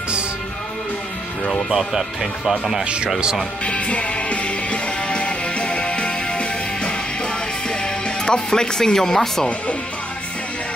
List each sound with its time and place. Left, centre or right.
2.8 s speech: right
3.6 s music: left
7.8 s music: left
8.9 s speech: centre